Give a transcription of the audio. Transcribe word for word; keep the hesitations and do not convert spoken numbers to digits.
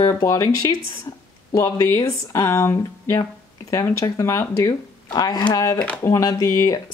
Blotting sheets. Love these. Um, yeah, if you haven't checked them out, do. I have one of the